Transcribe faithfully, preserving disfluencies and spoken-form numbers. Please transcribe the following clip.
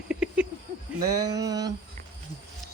หนึ่ง